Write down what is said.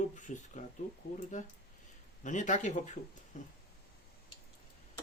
Wszystko, a tu kurde. No nie takie hop siup.